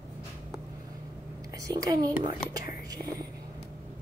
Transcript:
I think I need more detergent.